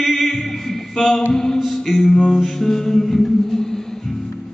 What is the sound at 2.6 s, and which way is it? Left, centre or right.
Music, centre.